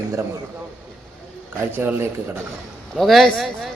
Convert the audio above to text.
കേന്ദ്രമാണ്. കാഴ്ചകളിലേക്ക് കടക്കാം. Hello guys.